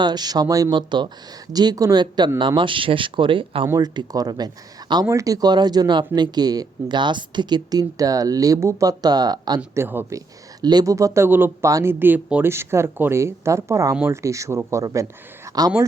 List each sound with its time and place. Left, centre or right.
0.0 s speech: right
0.7 s speech: right
1.5 s speech: right
2.6 s speech: right
3.8 s speech: right
5.0 s speech: right
9.7 s speech: right
10.6 s speech: right
10.9 s speech: right
11.3 s speech: right
11.6 s speech: right
15.5 s speech: right